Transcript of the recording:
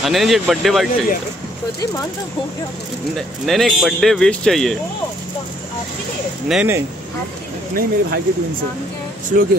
अनन्या जी, एक birthday bite चाहिए। Birthday मानता हो गया। नहीं, एक बर्थडे विश चाहिए। आपके लिए? नहीं। आपके लिए। नहीं, मेरे भाई के ट्विंस है। श्लोक।